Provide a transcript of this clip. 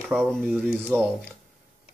Problem is resolved.